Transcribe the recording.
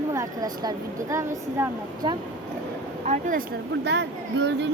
Arkadaşlar videodan ve size anlatacağım. Arkadaşlar, burada gördüğünüz